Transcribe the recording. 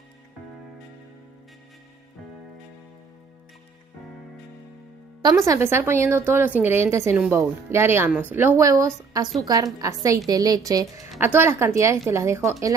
Vamos a empezar poniendo todos los ingredientes en un bowl. Le agregamos los huevos, azúcar, aceite, leche. A todas las cantidades te las dejo en la